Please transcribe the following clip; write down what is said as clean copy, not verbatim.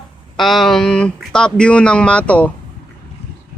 Ang top view ng Mato.